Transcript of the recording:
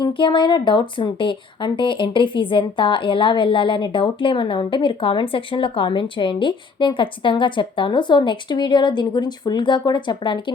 ఇంకేమైనా డౌట్స్ ఉంటే, అంటే ఎంట్రీ ఫీజు ఎంత, ఎలా వెళ్ళాలి అనే డౌట్లు ఏమన్నా ఉంటే మీరు కామెంట్ సెక్షన్లో కామెంట్ చేయండి, నేను ఖచ్చితంగా చెప్తాను. సో నెక్స్ట్ వీడియోలో దీని గురించి ఫుల్గా కూడా చెప్పడానికి.